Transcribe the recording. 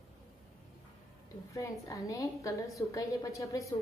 તો ફ્રેન્ડ્સ, આને કલર સુકાઈ જાય પછી આપણે.